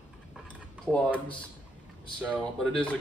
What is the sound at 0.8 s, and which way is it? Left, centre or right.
Speech, centre.